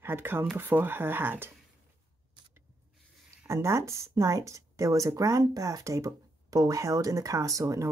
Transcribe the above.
had come before her had. And that night there was a grand birthday ball held in the castle in